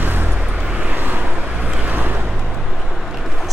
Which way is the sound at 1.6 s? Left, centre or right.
Right.